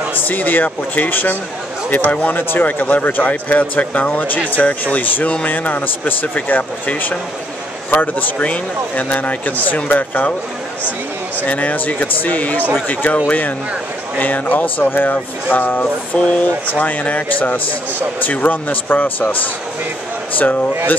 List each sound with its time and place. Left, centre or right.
0.2 s speech: left
11.4 s speech: left
14.2 s speech: left
15.8 s speech: left
16.8 s speech: left